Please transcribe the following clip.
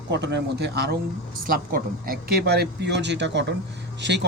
কটনের মধ্যে Aarong slab cotton, একেবারে পিওর যেটা কটন সেই।